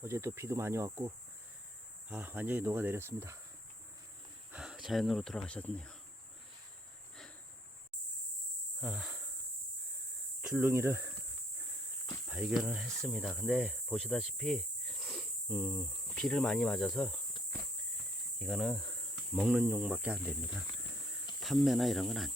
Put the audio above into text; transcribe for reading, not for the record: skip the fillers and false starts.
어제 또 비도 많이 왔고 완전히 녹아내렸습니다. 자연으로 돌아가셨네요. 출렁이를 발견을 했습니다. 근데 보시다시피 비를 많이 맞아서 이거는 먹는 용밖에 안 됩니다. 판매나 이런 건 안.